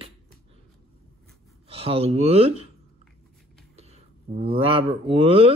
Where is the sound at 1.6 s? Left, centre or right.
Centre.